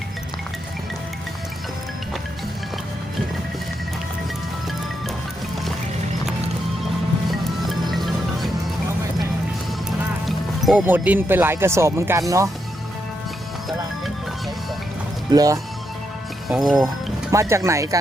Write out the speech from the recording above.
โอ้หมดดินไปหลายกระสอบเหมือนกันเนาะ เหรอ โอ้มาจากไหนกัน